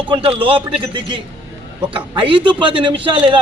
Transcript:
లోపలికి దిగి ఒక 5-10 నిమిషాలు ఇలా.